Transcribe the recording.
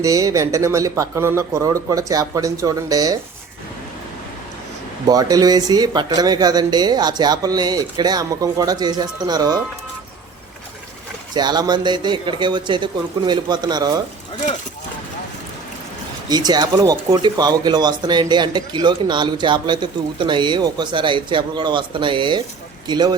వెంటనే మళ్ళీ పక్కన ఉన్న కుర్రోడికి కూడా చేప పడింది చూడండి. బాటిల్ వేసి పట్టడమే కాదండి, ఆ చేపల్ని ఇక్కడే అమ్మకం కూడా చేసేస్తున్నారు. చాలా మంది అయితే ఇక్కడికే వచ్చి అయితే కొనుక్కుని వెళ్ళిపోతున్నారు. ఈ చేపలు ఒక్కోటి పావు కిలో వస్తున్నాయండి. అంటే కిలోకి 4 చేపలు అయితే తూగుతున్నాయి. ఒక్కోసారి 5 చేపలు కూడా వస్తున్నాయి. కిలో.